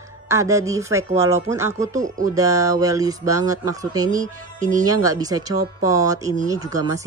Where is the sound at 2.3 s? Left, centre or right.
Centre.